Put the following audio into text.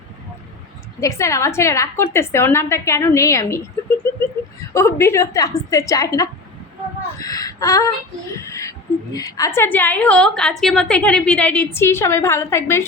দেখছেন আমার ছেলে রাগ করতেছে, ওর নামটা কেন নেই আমি, ও ভিডিওতে আসতে চায় না। আচ্ছা যাই হোক, আজকের মতো এখানে বিদায় দিচ্ছি। সবাই ভালো থাকবেন।